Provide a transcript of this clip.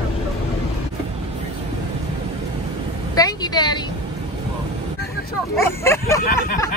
Thank you, Daddy.